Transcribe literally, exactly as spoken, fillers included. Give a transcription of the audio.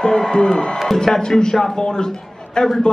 So cool. The tattoo shop owners, everybody.